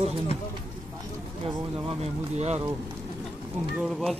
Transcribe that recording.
یا بونگ نما محمود یارو۔